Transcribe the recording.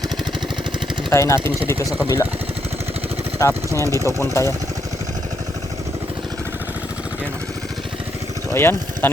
Hintayin natin siya dito sa kabila. Tapos ngayon dito punta yan. Ayan, oh. So ayan, tanim.